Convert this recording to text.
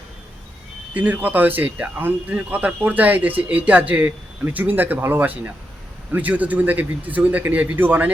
তিনির কথা হয়েছে এইটা। এখন তিনির কথার পর্যায়ে দেশে এইটা যে আমি জুবিনদাকে ভালোবাসি না, আমি যেহেতু জুবিনদাকে নিয়ে ভিডিও বানাই।